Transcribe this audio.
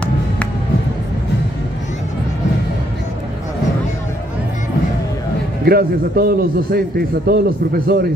Gracias a todos los docentes, a todos los profesores.